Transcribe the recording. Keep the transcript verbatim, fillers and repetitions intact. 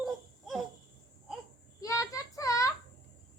পেঁয়াজ আছে।